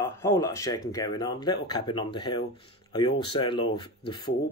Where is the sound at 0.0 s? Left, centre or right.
Centre.